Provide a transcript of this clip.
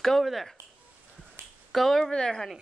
Go over there. Go over there, honey.